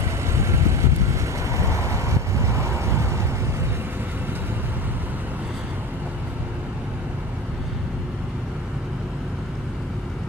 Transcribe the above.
(no speech)